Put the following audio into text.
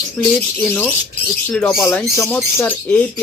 Split ইনো, split opaline, চমৎকার এই।